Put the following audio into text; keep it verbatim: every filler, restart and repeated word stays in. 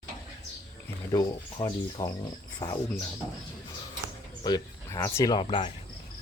มาดูข้อดีของฝาอุ้มนะครับ เปิดหาซีรอบได้